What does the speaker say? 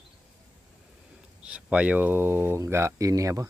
Supayo nggak ini apa?